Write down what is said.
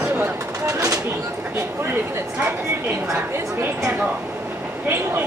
運賃、切符、回数券は停車後、整理券。